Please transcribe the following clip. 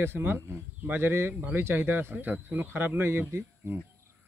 আছে মাল, বাজারে ভালোই চাহিদা আছে, কোনো খারাপ নয় এই অবধি।